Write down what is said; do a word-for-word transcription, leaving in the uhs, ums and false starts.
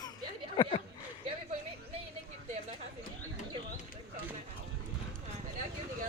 เดี๋ยวเดี๋ยวเดี๋ยวเดี๋ยวไปเบิ่งในในในคลิปเต็มนะคะสิ่งที่ที่ว่านะคะ เดี๋ยวคลิปนี้ก็